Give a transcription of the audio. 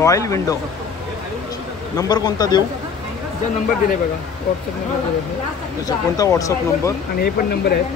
Royal window. Number कोणता देऊ? जो नंबर दिले बघा, व्हॉट्सअप नंबर दिले. अच्छा, कोणता व्हॉट्सअप नंबर? आणि हे पण नंबर आहे.